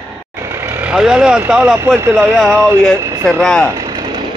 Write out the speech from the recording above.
Había levantado la puerta y la había dejado bien cerrada.